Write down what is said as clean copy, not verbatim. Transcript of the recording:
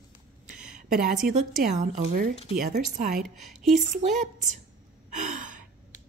But as he looked down over the other side, he slipped.